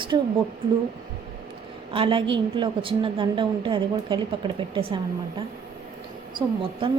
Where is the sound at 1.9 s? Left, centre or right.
Right.